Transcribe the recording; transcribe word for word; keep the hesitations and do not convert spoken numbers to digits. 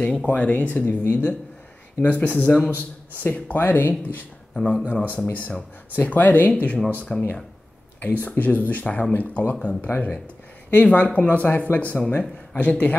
Incoerência de vida, e nós precisamos ser coerentes na, no, na nossa missão, ser coerentes no nosso caminhar. É isso que Jesus está realmente colocando para a gente. E aí vale como nossa reflexão, né? A gente